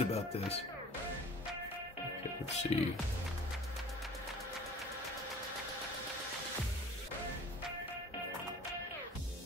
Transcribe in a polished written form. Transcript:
About this. Okay, let's see.